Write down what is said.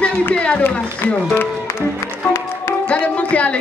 Merite adorasyon. Gade m manke ale.